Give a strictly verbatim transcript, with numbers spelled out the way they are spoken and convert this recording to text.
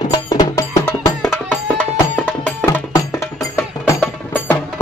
(no speech)